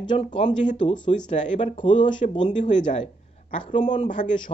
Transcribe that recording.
একজন কম যেহেতু সুইসরা এবার খোলসে বন্দী হয়ে যায়। আক্রমণ ভাগে।